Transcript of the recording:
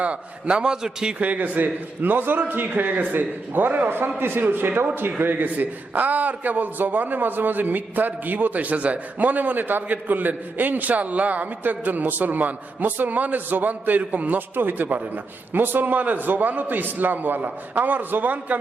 নামাজও ঠিক হয়ে গেছে, নজরও ঠিক হয়ে গেছে, ঘরের অশান্তি ছিল সেটাও ঠিক হয়ে গেছে। আর কেবল জবানে মাঝে মাঝে মিথ্যার গীবত এসে যায়। মনে মনে টার্গেট করলেন, ইনশাআল্লাহ আমি তো একজন মুসলমান, মুসলমানের জবান তো এরকম নষ্ট হইতে পারে না, মুসলমানের জবানও তো ইসলামওয়ালা, আমার জবানকে।